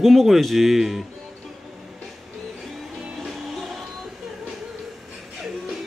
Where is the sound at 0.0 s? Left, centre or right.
Centre.